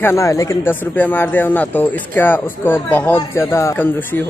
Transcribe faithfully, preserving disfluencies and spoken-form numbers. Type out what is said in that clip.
खाना है लेकिन दस रुपया मार दिया ना तो इसका उसको बहुत ज्यादा कंजूसी।